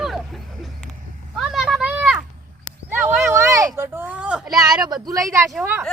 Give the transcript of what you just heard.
ઓ મેઠા ભાઈ, લે ઓય ઓય. એટલે આરો બધું લઈ જાશે હો.